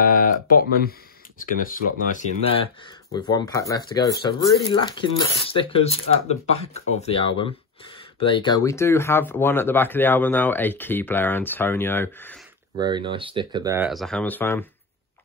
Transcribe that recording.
Botman is going to slot nicely in there with one pack left to go. So really lacking stickers at the back of the album. But there you go. We do have one at the back of the album now. A key player, Antonio. Very nice sticker there as a Hammers fan.